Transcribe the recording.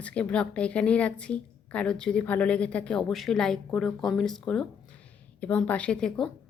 আজকে ব্লগটা এখানেই রাখছি। কারোর যদি ভালো লেগে থাকে অবশ্যই লাইক করো, কমেন্টস করো এবং পাশে থেকো।